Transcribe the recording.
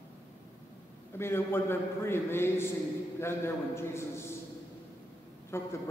I mean, it would have been pretty amazing to been there when Jesus took the